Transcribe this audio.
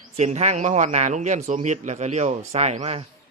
เส้นทางมาฮอดหน้าโรงเรียนสมพิษแล้วก็เลี้ยวซ้ายมา